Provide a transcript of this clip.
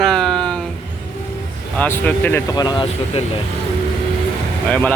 Ng Astrotel, ito ka ng Astrotel eh. Ay,